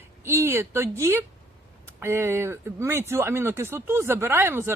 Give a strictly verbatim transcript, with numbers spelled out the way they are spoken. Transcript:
І тоді е, ми цю амінокислоту забираємо за.